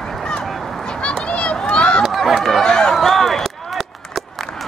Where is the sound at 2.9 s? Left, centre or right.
Centre.